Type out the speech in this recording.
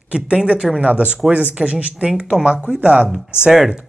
Que tem determinadas coisas que a gente tem que tomar cuidado, certo?